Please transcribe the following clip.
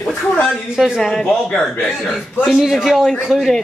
What's going on? You need to get a little ball guard back there. You need to feel included.